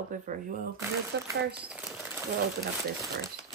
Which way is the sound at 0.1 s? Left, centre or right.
Right.